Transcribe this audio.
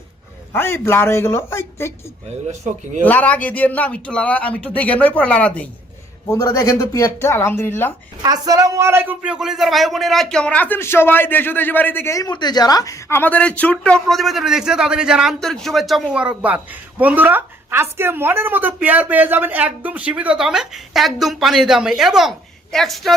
High, blur হয়ে গেল। এই, এই, এই। ভাই, এগুলো শৌখিন। লারা আগে দিয়ে না, আমি একটু দেখে নয়, পরে লারা দেই। বন্ধুরা দেখেন তো পিয়ারটা, আলহামদুলিল্লাহ। আসসালামু আলাইকুম প্রিয় কলিজার ভাই বোনেরা, কেমন আছেন সবাই? দেশ ও দেশের বাড়ি থেকে এই মুহূর্তে যারা আমাদের এই ছোট্ট প্রতিবেদনটি দেখছে তাদেরকে জানা আন্তরিক শুভেচ্ছা মোবারকবাদ। বন্ধুরা আজকে মনের মতো পেয়ার পেয়ে যাবেন একদম সীমিত দামে, একদম পানির দামে এবং এক্সট্রা।